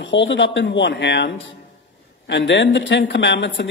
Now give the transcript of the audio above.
Hold it up in one hand, and then the Ten Commandments in